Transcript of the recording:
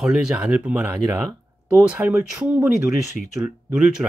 걸리지 않을 뿐만 아니라 또 삶을 충분히 누릴 줄.